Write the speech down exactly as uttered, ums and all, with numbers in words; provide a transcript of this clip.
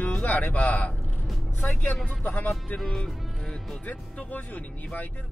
裕があれば、最近あのずっとハマってる、えーと、ゼットごじゅうににばい出る。